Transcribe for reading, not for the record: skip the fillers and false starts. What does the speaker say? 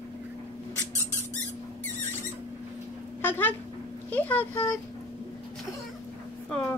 Hug, hug. Hey, hug, hug. Oh.